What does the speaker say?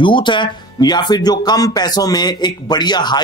Youth है या फिर जो कम पैसों में एक बढ़िया हाई।